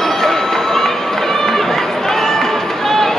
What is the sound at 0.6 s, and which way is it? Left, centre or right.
Run, centre.